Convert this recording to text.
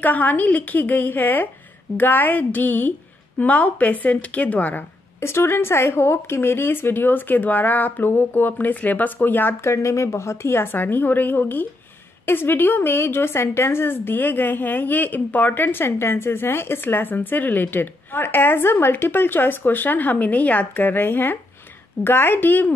कहानी लिखी गई है गाय डी माओपेसेंट के द्वारा। Students, I hope कि मेरी इस वीडियोस के द्वारा आप लोगों को अपने सिलेबस को याद करने में बहुत ही आसानी हो रही होगी। इस वीडियो में जो सेंटेंसेस दिए गए हैं ये इंपॉर्टेंट सेंटेंसेस हैं इस लेसन से रिलेटेड और as a multiple choice question हम इन्हें याद कर रहे हैं। Guy de.